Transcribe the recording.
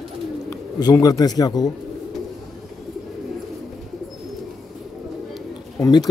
Zoom करते हैं इसकी आंखों को। उम्मीद।